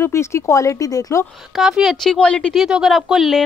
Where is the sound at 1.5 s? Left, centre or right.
Centre.